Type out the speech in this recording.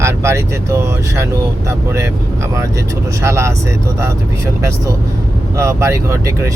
আর বাড়িতে তো শানু, তারপরে আমার যে ছোট শালা আছে, তো তারা তো ভীষণ ব্যস্ত বাড়িঘর ডেকোরেশন।